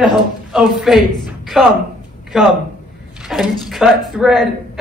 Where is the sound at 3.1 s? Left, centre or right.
Centre.